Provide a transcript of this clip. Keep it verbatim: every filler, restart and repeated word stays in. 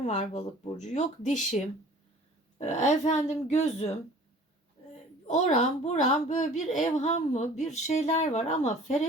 Var balık burcu. Yok dişim, efendim gözüm, oram buram böyle bir evham mı bir şeyler var ama.